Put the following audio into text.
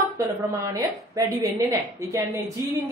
වල ප්‍රමාණය වැඩි වෙන්නේ නැහැ. ඒ කියන්නේ ජීවීන්.